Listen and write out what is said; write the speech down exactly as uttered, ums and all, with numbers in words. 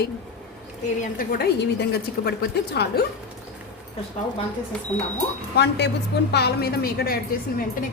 Gravy అంతా కూడా ఈ విధంగా చిక్కబడిపోతే చాలు. స్టవ్ బంద్ చేసేసుకుందాము. One table spoon పాల మీద మీగడ యాడ్ చేసిన వెంటనే.